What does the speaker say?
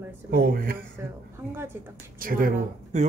말씀을 예. 들었어요. 한 가지 딱 집중하라. 제대로. 근데.